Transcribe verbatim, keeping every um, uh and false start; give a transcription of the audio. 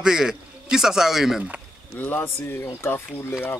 Anperè, ki sa sa ye menm? Là, c'est un carrefour.